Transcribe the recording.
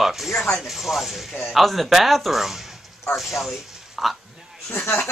You're hiding in the closet, okay? I was in the bathroom. R. Kelly.